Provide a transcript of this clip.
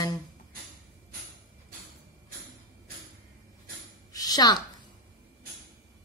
Shark.